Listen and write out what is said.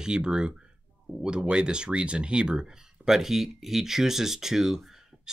Hebrew, the way this reads in Hebrew. But he chooses to